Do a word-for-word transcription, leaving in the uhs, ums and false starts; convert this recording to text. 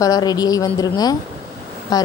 ரெடியாகி வந்துருங்க.